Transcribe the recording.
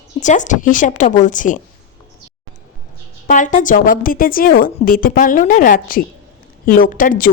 Just হিসাবটা বলছি। পাল্টা জবাব দিতে যেও দিতে পারল না রাত্রি। লোকটার।